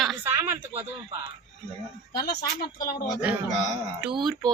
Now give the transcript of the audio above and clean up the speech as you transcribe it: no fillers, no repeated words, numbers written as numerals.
சாமானத்துக்கு உதவும்பா. நல்ல சாமானத்துக்கெல்லாம் கூட. டூர்.